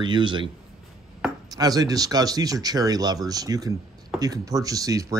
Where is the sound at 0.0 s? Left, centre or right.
Centre.